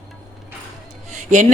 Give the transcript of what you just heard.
என்ன?